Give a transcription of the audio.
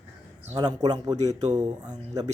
Ang alam ko lang po dito, ang the